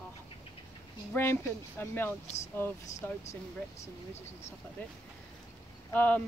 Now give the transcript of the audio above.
Rampant amounts of stoats and rats and weasels and stuff like that.